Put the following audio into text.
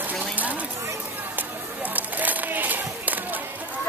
Really nice.